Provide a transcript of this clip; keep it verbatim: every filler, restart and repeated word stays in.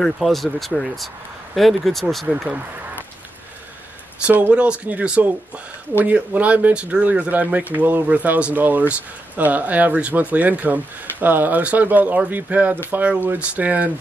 Very positive experience and a good source of income. So what else can you do? So when you when I mentioned earlier that I'm making well over a thousand dollars uh, average monthly income, uh, I was talking about the R V pad, the firewood stand,